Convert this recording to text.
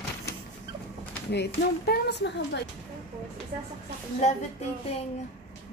Wait, no, pero mas mahaba. Tapos, isasaksak ko siya. Levitating.